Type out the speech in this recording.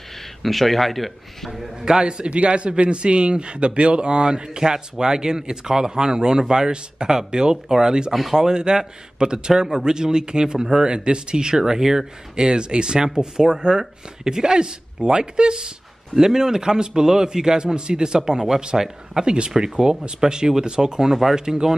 I'm gonna show you how I do it. Guys, if you guys have been seeing the build on Kat's wagon, it's called the Honda Ronavirus build, or at least I'm calling it that. But the term originally came from her, and this t-shirt right here is a sample for her. If you guys like this, let me know in the comments below if you guys want to see this up on the website. I think it's pretty cool, especially with this whole coronavirus thing going